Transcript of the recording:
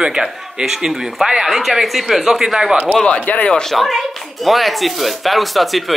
És induljunk. Várjál, nincsen még cipőd, zoknid megvan, hol vagy? Gyere gyorsan! Van egy cipőd, felhúzta a cipőjét.